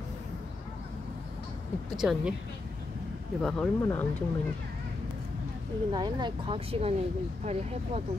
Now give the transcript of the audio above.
이쁘지 않니? 이봐, 얼마나 앙증맞니? 이게 나 옛날 과학 시간에 이거 이파리 해부하던.